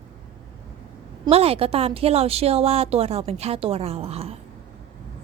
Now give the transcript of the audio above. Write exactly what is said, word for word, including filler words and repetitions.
เมื่อไหร่ก็ตามที่เราเชื่อว่าตัวเราเป็นแค่ตัวเราอะค่ะ